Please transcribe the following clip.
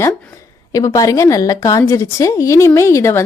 இப்போ பாருங்க, நல்லா காஞ்சிருச்சு. இனிமே இதை வந்து